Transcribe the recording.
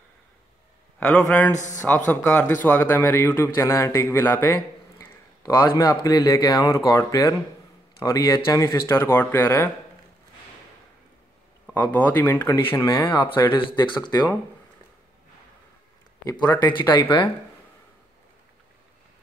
Hello friends, आप सबका हार्दिक स्वागत है मेरे YouTube channel antique villa पे। तो आज मैं आपके लिए लेके आया हूँ रिकॉर्ड प्लेयर, और ये HMV Fiesta record player है और बहुत ही मिंट कंडीशन में है। आप साइड से देख सकते हो, ये पूरा टैची टाइप है।